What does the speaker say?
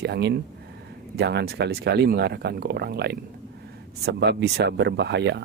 Angin, jangan sekali-sekali mengarahkan ke orang lain, sebab bisa berbahaya.